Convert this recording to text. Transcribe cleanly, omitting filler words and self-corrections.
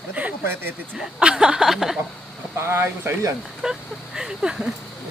Ito kapayat edits mo. Ano, papakain ko sa'yo yan.